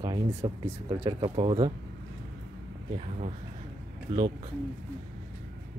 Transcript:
Kinds of tissue culture का पौधा यहाँ लोग।